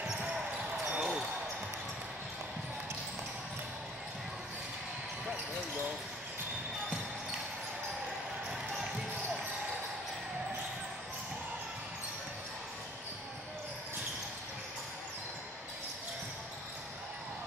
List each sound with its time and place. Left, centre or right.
0.8 s basketball bounce: centre